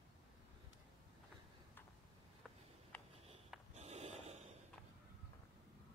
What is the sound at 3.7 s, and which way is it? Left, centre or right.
Snort, right.